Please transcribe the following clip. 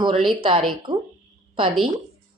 మురళీ తారీఖు 10.